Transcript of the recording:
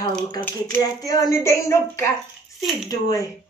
Kau kecek ati one deng noka. Si due.